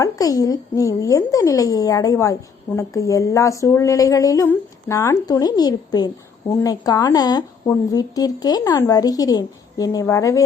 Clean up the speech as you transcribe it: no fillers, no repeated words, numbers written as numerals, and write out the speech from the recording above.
வாழ்க்கையில் நீ உயர்ந்த நிலையை அடைவாய். உனக்கு எல்லா சூழ்நிலைகளிலும் நான் துணை நிற்பேன். உன்னை காண உன் வீட்டிற்கே நான் வருகிறேன். என்னை வரவே.